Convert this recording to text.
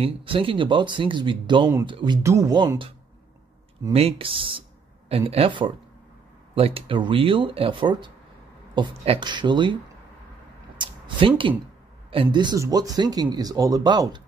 Thinking about things we do want makes an effort, like a real effort of actually thinking. And this is what thinking is all about.